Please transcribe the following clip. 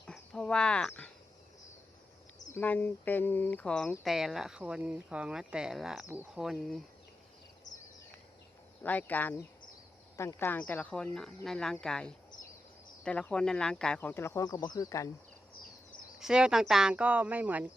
เพราะว่ามันเป็นของแต่ละคนของแต่ละบุคคล รายการต่างๆ แต่ละคนเนาะในร่างกาย แต่ละคนในร่างกายของแต่ละคนก็บ่คือกัน เซลล์ต่างๆก็ไม่เหมือน